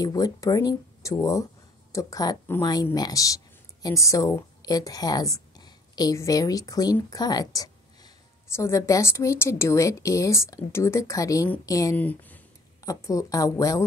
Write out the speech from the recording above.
Woodburning tool to cut my mesh, and so it has a very clean cut. So the best way to do it is do the cutting in a well